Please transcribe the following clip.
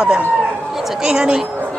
Love him. Hey, honey.